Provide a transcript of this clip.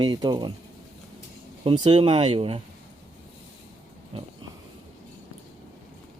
มีดอิโต้ก่อน ผมซื้อมาอยู่นะ